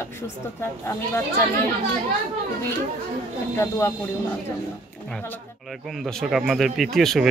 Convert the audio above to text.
সুস্থ থাক। আমি বাচ্চা নিয়ে খুবই একটা দোয়া করি ওনার জন্য, উনি ভালো থাক। আসসালামু আলাইকুম দর্শক, আপনাদের প্রীতি ও শুভেচ্ছা।